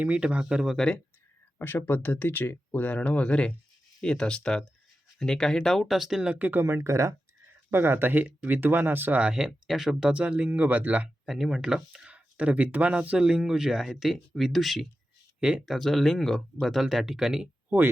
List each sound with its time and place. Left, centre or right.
0.0 s speech: right
1.5 s speech: left; by 6.3 s centre
6.3 s speech: right
7.7 s speech: right
9.2 s speech: centre
10.1 s speech: right
11.3 s speech: centre
12.0 s speech: right; by 14.8 s centre
15.4 s speech: centre
15.6 s speech: centre